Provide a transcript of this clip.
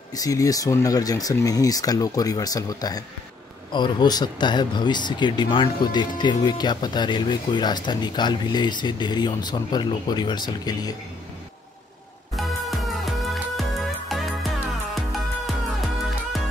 इसीलिए सोननगर जंक्शन में ही इसका लोको रिवर्सल होता है। और हो सकता है भविष्य के डिमांड को देखते हुए क्या पता रेलवे कोई रास्ता निकाल भी ले इसे डेहरी ऑन सोन पर लोको रिवर्सल के लिए।